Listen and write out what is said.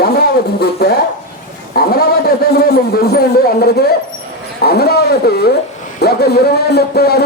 అమరావతిని చూస్తే అమరావతి ఎట్లా మీకు తెలుసండి అందరికీ. అమరావతి ఒక 20-30.